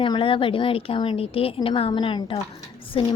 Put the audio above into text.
നമ്മളത് വെടി മേടിക്കാൻ വേണ്ടിയിട്ട് എന്റെ മാമനാണ് കേട്ടോ, സുനി.